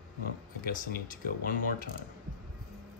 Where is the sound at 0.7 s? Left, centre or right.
Left.